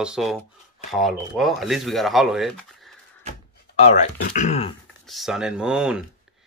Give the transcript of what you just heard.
Also holo. Well, at least we got a holo hit. All right. Sun and Moon.